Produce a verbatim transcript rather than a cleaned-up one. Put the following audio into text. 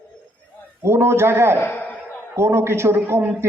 কোনো জায়গায় কোনো কিছুর কমতি।